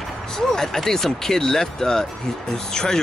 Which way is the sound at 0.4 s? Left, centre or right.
Centre.